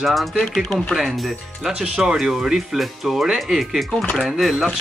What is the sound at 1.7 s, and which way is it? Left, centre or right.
Speech, centre.